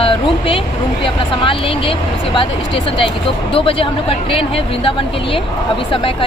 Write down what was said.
Room पे अपना सामान लेंगे, फिर उसके बाद स्टेशन जाएंगे। तो 2 बजे हम लोग का ट्रेन है वृंदावन के लिए। अभी समय।